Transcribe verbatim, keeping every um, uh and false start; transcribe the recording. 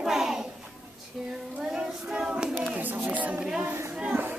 Two. There's always somebody.